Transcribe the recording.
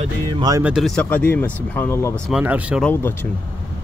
قديم، هاي مدرسة قديمة سبحان الله، بس ما نعرف شو روضة كنا.